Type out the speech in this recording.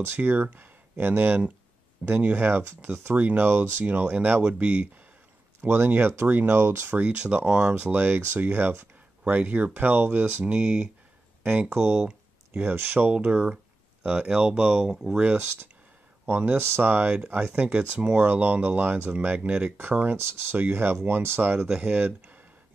Here, and then you have the three nodes, you know, and that would be, well, then you have three nodes for each of the arms, legs. So you have right here pelvis, knee, ankle, you have shoulder, elbow, wrist. On this side, I think it's more along the lines of magnetic currents. So you have one side of the head,